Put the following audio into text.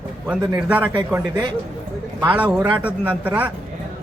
ಒಂದು ನಿರ್ಧಾರ ಕೈಗೊಂಡಿದೆ. ಭಾಳ ಹೋರಾಟದ ನಂತರ.